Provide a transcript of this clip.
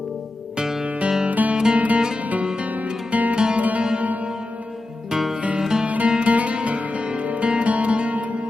(no speech)